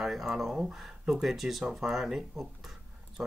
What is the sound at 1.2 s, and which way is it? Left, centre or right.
Speech, centre.